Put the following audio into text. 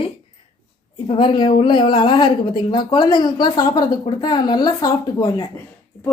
இப்போ பாருங்கள், உள்ளே எவ்வளோ அழகாக இருக்குது பார்த்தீங்களா? குழந்தைங்களுக்குலாம் சாப்பிட்றதுக்கு கொடுத்தா நல்லா சாப்பிட்டுக்குவாங்க. இப்போ.